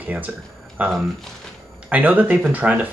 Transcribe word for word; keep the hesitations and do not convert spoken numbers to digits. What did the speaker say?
Cancer. Um, I know that they've been trying to